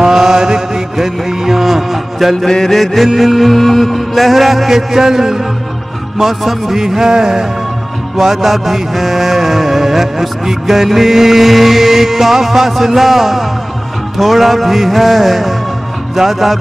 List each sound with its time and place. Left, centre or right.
0.0 s mantra: centre
2.4 s mantra: centre
3.2 s music: centre